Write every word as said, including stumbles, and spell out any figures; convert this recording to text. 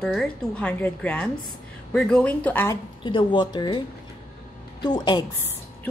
two hundred grams. We're going to add to the water two eggs.